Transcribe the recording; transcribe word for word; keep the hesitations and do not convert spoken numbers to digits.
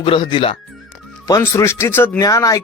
अनुग्रह दिला. पण सृष्टीचं ज्ञान.